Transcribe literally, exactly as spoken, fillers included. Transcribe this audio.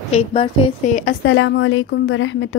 एक बार फिर से अस्सलाम वालेकुम वरहमतुल्लाह।